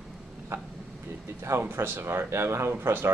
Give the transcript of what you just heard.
How impressed are